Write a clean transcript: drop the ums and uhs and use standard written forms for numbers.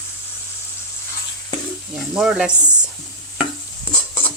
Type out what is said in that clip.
Yan, more or less.